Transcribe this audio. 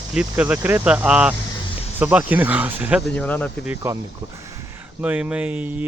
Клітка закрита, а собаки немає всередині, вона на підвіконнику. Ну і ми її.